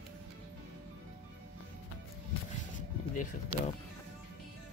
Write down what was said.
देख सकते हो आप।